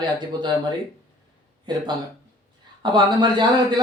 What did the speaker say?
அத்தி பூத்தாத மாதிரி இருப்பாங்க. அப்போ அந்த மாதிரி ஜாதகத்தில்.